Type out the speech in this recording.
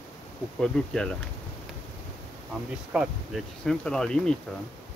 Cu păduchele. Am riscat, deci sunt la limită.